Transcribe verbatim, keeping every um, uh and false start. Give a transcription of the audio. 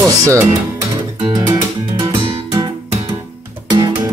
Awesome.